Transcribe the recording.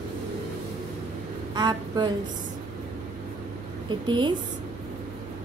Apples. It is.